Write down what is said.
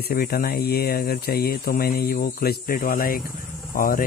ऐसे बैठाना है। ये अगर चाहिए तो मैंने ये वो क्लच प्लेट वाला एक और।